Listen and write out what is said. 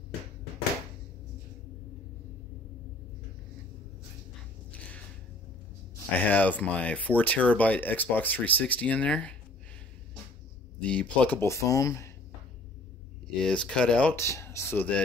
I have my 4 terabyte Xbox 360 in there. The pluckable foam is cut out so that